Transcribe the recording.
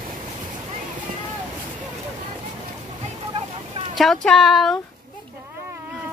Ciao, ciao!